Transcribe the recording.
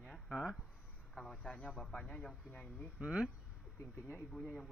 Hah? Kalau Canya bapaknya yang punya ini, Ting-tingnya ibunya yang.